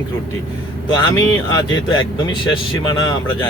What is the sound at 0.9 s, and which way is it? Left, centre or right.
Speech, centre.